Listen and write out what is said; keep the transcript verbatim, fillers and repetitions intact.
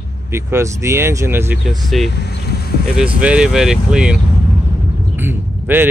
Because the engine, as you can see, it is very, very clean. Very.